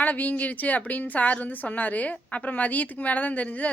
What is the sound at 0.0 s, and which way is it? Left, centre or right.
Speech, left.